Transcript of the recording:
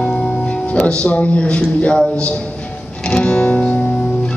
Got a song here for you guys.